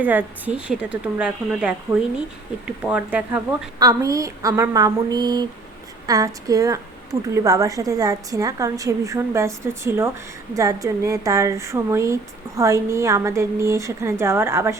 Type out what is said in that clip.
যাচ্ছি সেটা তো তোমরা এখনও দেখোইনি, একটু পর দেখাবো। আমি আমার মামুনি আজকে পুটুলি বাবার সাথে যাচ্ছি না, কারণ সে ভীষণ ব্যস্ত ছিল, যার জন্যে তার সময়ই হয়নি আমাদের নিয়ে সেখানে যাওয়ার। আবার।